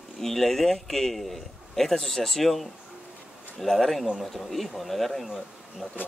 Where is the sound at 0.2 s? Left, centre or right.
Centre.